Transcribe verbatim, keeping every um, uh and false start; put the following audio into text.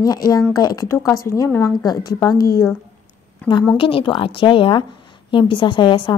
Yang kayak gitu kasusnya memang gak dipanggil. Nah, mungkin itu aja ya yang bisa saya sampaikan.